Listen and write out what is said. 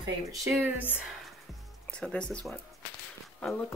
Favorite shoes. So this is what I look